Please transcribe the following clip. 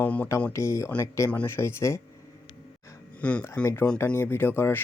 মোটামুটি অনেকটাই মানুষ হয়েছে। আমি ড্রোনটা নিয়ে ভিডিও করার।